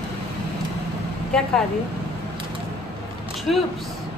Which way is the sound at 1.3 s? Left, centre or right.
Centre.